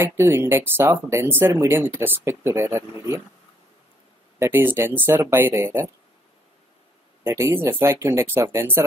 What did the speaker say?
Refractive index of denser medium with respect to rarer medium, that is denser by rarer, that is refractive index of denser.